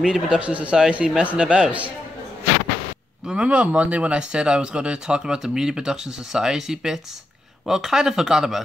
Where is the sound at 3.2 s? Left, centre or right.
Right.